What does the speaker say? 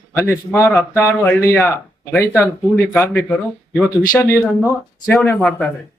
ಅಲ್ಲಿ ಸುಮಾರು ಹತ್ತಾರು ಹಳ್ಳಿಯ ರೈತ ಕೂಲಿ ಕಾರ್ಮಿಕರು ಇವತ್ತು ವಿಷ ನೀರನ್ನು ಸೇವನೆ ಮಾಡ್ತಾರೆ.